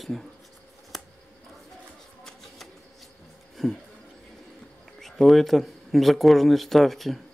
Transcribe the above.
Что это за кожаные вставки?